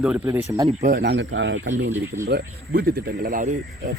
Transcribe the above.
இந்த ஒரு பிரதேசம் தான் இப்போ நாங்கள் கண்டு கொண்டிருக்கின்ற வீட்டு திட்டங்கள். அதாவது